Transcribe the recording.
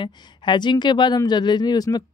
Hatching के बाद हम जल्दी उसमें।